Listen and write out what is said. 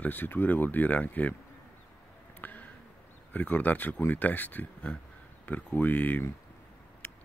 Restituire vuol dire anche ricordarci alcuni testi, per cui.